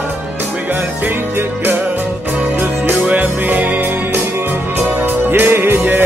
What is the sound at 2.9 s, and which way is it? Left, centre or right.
Music, right.